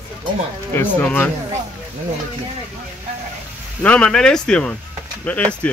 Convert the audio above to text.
No, man. Yes, no, man. No, no, man, mek dem stay, man. Mek dem stay.